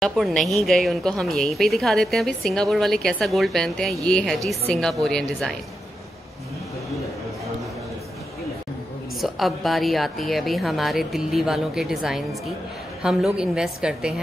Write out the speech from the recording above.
Singapore नहीं गए उनको हम यहीं पे ही दिखा देते हैं। अभी सिंगापुर वाले कैसा गोल्ड पहनते हैं, ये है जी सिंगापुरियन डिज़ाइन। सो अब बारी आती है अभी हमारे दिल्ली वालों के डिज़ाइंस की। हम लोग इन्वेस्ट करते हैं।